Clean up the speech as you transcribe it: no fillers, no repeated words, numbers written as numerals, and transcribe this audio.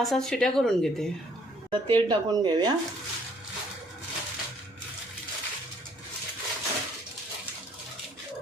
5-7 शिट्या करून घेते. आता तेल टाकून घेऊया.